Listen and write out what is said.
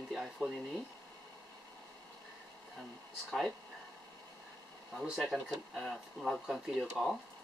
Di iPhone ini dan Skype. Lalu saya akan melakukan video call.